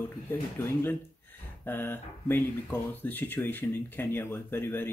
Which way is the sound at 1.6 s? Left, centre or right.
Left.